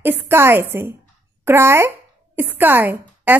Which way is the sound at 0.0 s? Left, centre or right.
Right.